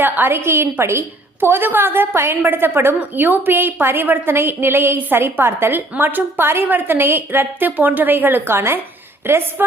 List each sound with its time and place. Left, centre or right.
0.0 s a woman's voice: right